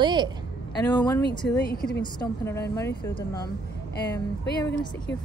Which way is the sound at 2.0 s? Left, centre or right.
Centre.